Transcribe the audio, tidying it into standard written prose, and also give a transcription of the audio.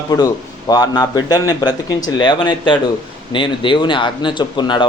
అప్పుడు నా బిడ్డల్ని బ్రతికించి లేవనెత్తాడు. నేను దేవుని ఆజ్ఞ చొప్పున.